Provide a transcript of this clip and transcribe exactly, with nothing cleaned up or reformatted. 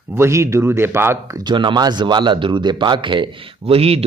वही दुरूद पाक जो नमाज वाला दुरूद पाक है, वही।